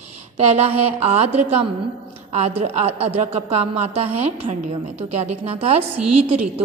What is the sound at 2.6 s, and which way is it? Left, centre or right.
Speech, right.